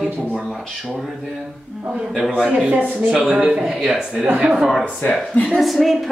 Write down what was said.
People were a lot shorter then. Oh, yeah. They were like you, See, it fits me so they didn't. perfect. Yes, they didn't have far to sit. Fits me.